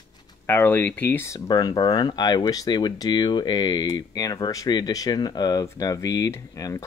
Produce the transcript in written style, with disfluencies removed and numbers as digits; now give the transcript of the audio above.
Our Lady Peace, Burn Burn. I wish they would do a anniversary edition of Navid and